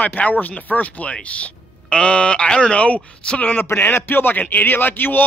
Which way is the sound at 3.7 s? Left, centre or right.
Left.